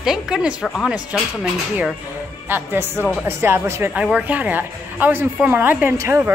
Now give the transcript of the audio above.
Thank goodness for honest gentlemen here at this little establishment I work out at. I was informed when I bent over,